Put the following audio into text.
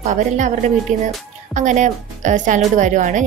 അപ്പോൾ അവരെല്ലാം അവരുടെ വീട്ടിൽ നിന്ന് അങ്ങനെ സ്റ്റാൻഡിലോട്ട് വരുവാണ്.